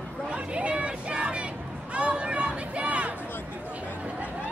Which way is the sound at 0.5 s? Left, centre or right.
Right.